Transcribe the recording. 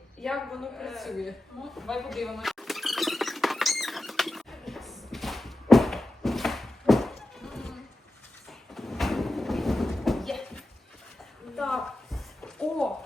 Як воно працює? Ну, давай подивимось. Є. Так. О,